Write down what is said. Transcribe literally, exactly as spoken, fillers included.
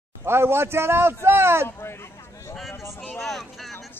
All right, watch that outside. Slow down, Cameron.